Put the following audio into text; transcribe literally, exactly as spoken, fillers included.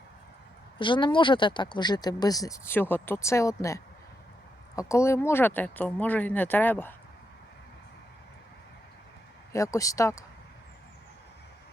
Вже не можете так жити без цього, то це одне. А коли можете, то може і не треба. Якось так.